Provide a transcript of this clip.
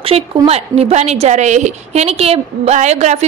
अक्षय कुमार निभाने जा रहे हैं, यानी कि बायोग्राफी।